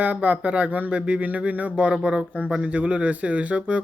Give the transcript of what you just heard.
বা প্যারাগন বা বিভিন্ন বিভিন্ন বড় বড় কোম্পানি যেগুলো রয়েছে, ওইসব।